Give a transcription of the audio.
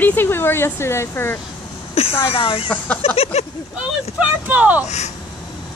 Do you think we were yesterday for 5 hours? Oh, it's purple!